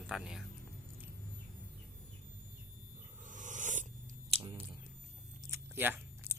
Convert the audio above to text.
Santan ya. Ya.